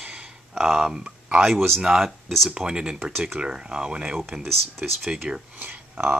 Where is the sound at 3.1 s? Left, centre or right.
Centre.